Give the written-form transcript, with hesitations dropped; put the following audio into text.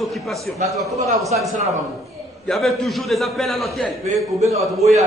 Occupations. Bato bakomaka kosala misala na bango. Il y avait toujours des appels à l'autel. Mpe kobenga bato boya.